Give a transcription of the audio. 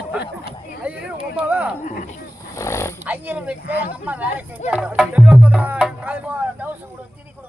ஐயரு உங்க அம்மாவா? ஐயர் வீட்டுல எங்க அம்மா வேலை செஞ்சாங்க. தெளிவா சொல்றா. அப்போ தோசை கொடு, திரி கொடு.